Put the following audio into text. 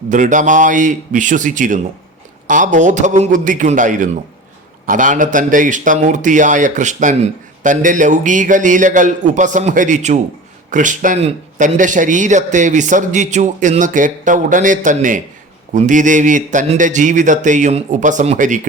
ദൃഢമായി വിശ്വസിച്ചിരുന്നു. ആ ബോധവും കുന്തിക്കുണ്ടായിരുന്നു. അതാണ് തന്റെ ഇഷ്ടമൂർത്തിയായ കൃഷ്ണൻ തന്റെ ലൗകിക ലീലകൾ ഉപസംഹരിച്ചു, കൃഷ്ണൻ തന്റെ ശരീരത്തെ വിസർജിച്ചു എന്ന് കേട്ട ഉടനെ തന്നെ കുന്തിദേവി തന്റെ ജീവിതത്തെയും ഉപസംഹരിക്കും.